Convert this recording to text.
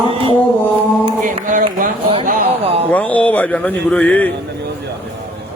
ဟောပါ ကဲမတော့1 all ပါ။ 1 all ပါဗျာနော်ညီကိုတို့ရေ။